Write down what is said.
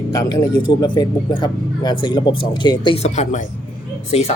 ตามทั้งใน YouTube และ Facebook นะครับ งานสีระบบ 2K ตี้สะพานใหม่ สี